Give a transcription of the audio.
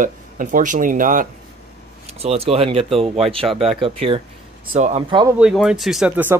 But unfortunately not. So let's go ahead and get the wide shot back up here. So I'm probably going to set this up.